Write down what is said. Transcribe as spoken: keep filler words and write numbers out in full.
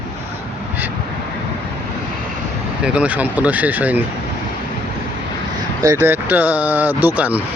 এখনো সম্পূর্ণ শেষ হয়নি। এটা একটা দোকান।